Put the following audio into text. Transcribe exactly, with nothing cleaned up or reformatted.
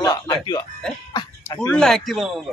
Full active.